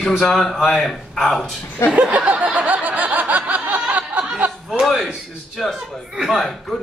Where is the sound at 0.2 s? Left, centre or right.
Centre.